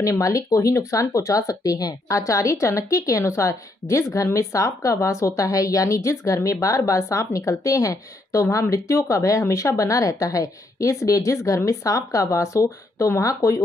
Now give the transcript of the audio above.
अपने मालिक को ही नुकसान पहुंचा सकते हैं। आचार्य चाणक्य के अनुसार जिस घर में सांप का वास होता है, यानी जिस घर में बार बार सांप निकलते हैं, तो वहां मृत्यु का भय हमेशा बना रहता है। इसलिए जिस घर में सांप का वास हो तो वहां कोई।